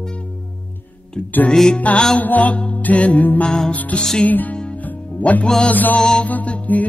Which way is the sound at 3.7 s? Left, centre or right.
Left.